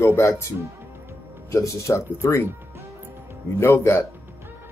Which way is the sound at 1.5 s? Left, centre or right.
Left.